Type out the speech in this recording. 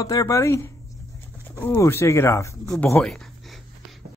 Out there, buddy? Ooh, shake it off. Good boy.